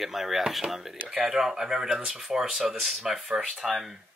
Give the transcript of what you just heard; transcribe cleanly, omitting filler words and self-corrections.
Get my reaction on video. Okay, I've never done this before, so this is my first time.